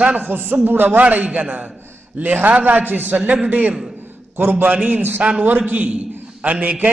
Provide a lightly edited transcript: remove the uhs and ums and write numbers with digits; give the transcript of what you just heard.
خو څه بوړه واړی که نه، لهذا چې څه لږ ډېر قرباني انسان ورکي، نیکۍ.